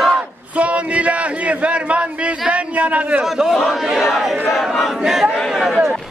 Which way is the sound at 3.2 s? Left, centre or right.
Centre.